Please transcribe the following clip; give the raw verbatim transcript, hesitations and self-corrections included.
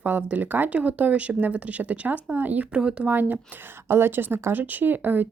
В делікаті готові, щоб не витрачати час на їх приготування. Але, чесно кажучи,